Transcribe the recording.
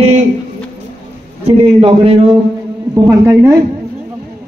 Chini nograi rok buphang kainai.